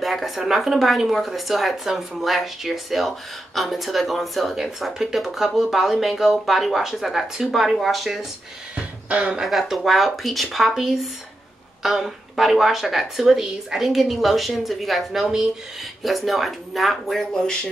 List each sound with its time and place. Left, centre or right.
0.0 s a woman's voice: centre
9.1 s speech: centre
9.4 s a woman's voice: centre